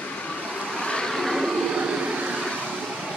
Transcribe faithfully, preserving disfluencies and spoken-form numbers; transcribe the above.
(no speech)